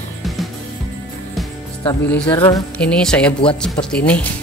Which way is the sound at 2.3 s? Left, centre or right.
Centre.